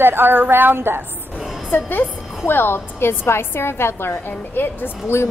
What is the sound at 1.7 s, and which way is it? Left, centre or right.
A woman's voice, left.